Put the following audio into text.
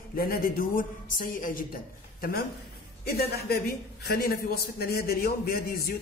لأن هذه الدهون سيئة جدا. تمام؟ إذا أحبابي خلينا في وصفتنا لهذا اليوم بهذه الزيوت.